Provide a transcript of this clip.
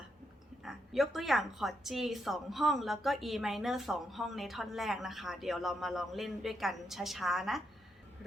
ยกตัวอย่างคอร์ด G 2 ห้องแล้วก็ E minor 2 ห้องในท่อนแรกนะคะ เดี๋ยวเรามาลองเล่นด้วยกันช้าๆนะ